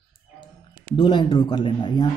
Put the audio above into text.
दो line draw कर लेना है। यहाँ।